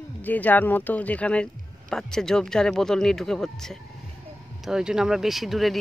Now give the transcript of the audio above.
যে যার মতো যেখানে পাচ্ছে ঝোপঝাড়ে বোতল নিয়ে ঢুকে পড়ছে। তো ওই জন্য আমরা বেশি দূরে।